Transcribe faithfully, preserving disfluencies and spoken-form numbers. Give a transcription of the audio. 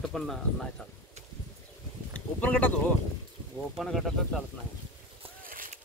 पण नाही चालत. ओपन गटात हो. ओपन गटातच चालत नाही.